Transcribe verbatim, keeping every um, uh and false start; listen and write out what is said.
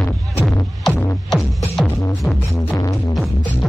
(no speech)